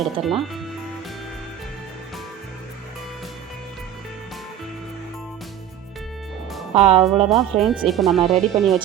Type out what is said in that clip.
எடுத்துடலாம். அவ்வளோதான் ஃப்ரெண்ட்ஸ். இப்போ நம்ம ரெடி பண்ணி வச்சு.